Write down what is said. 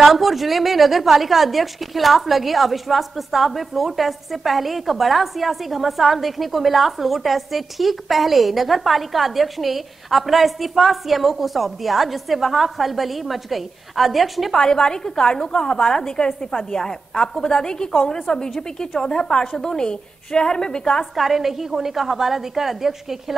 रामपुर जिले में नगर पालिका अध्यक्ष के खिलाफ लगे अविश्वास प्रस्ताव में फ्लोर टेस्ट से पहले एक बड़ा सियासी घमासान देखने को मिला। फ्लोर टेस्ट से ठीक पहले नगर पालिका अध्यक्ष ने अपना इस्तीफा सीएमओ को सौंप दिया, जिससे वहां खलबली मच गई। अध्यक्ष ने पारिवारिक कारणों का हवाला देकर इस्तीफा दिया है। आपको बता दें कि कांग्रेस और बीजेपी के 14 पार्षदों ने शहर में विकास कार्य नहीं होने का हवाला देकर अध्यक्ष के खिलाफ।